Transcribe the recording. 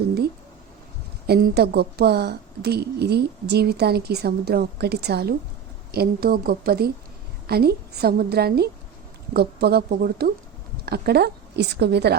ఎంత గొప్పది ఇది, జీవితానికి సముద్రం ఒక్కటి చాలు, ఎంతో గొప్పది అని సముద్రాన్ని గొప్పగా పొగుడుతూ అక్కడ ఇసుక మీద.